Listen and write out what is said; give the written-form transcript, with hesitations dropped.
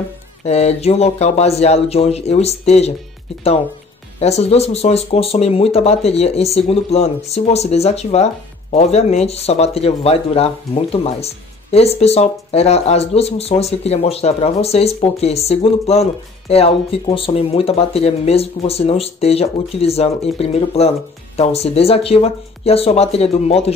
De um local baseado de onde eu esteja. Então, essas duas funções consomem muita bateria em segundo plano. Se você desativar, obviamente sua bateria vai durar muito mais. Esse, pessoal, era as duas funções que eu queria mostrar para vocês, porque segundo plano é algo que consome muita bateria mesmo que você não esteja utilizando em primeiro plano. Então você desativa e a sua bateria do Moto